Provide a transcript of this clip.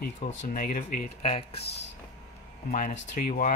Equals to negative 8x minus 3y.